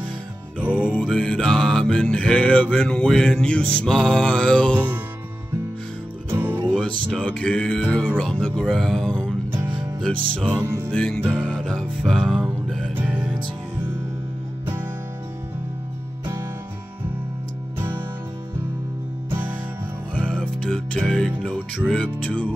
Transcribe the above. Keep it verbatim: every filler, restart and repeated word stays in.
Know that I'm in heaven when you smile. Though we're stuck here on the ground, there's something that I found, and it's you. I don't have to take no trip to